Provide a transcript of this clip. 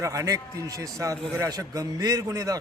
अनेक 307 वगैरे असे गंभीर गुन्हे दाखल.